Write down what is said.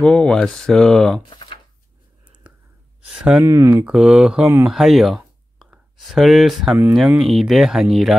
와서 선거험하여 설삼령이대하니라.